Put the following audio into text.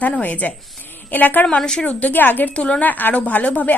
হয়ে যায়। এলাকার মানুষের উদ্যোগে আগের তুলনায় আরও ভালোভাবে।